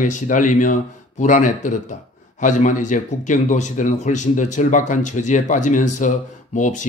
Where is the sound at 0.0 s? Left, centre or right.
Left.